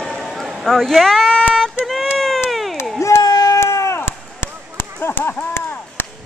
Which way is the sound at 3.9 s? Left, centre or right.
Left.